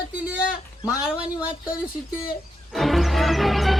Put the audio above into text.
લે, મારવાની વાત કરી છે તે.